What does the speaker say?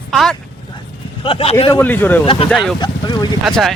আর এটা বললি জোরে বলতে, যাই হোক। আচ্ছা।